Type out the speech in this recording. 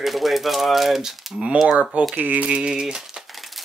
Away vibes, more Poke.